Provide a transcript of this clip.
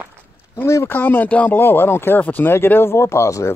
And leave a comment down below. I don't care if it's negative or positive.